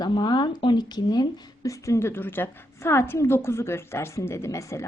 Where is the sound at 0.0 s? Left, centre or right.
Left.